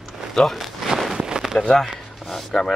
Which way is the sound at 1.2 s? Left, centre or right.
Right.